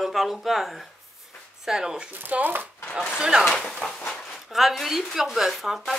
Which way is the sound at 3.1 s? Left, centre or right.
Centre.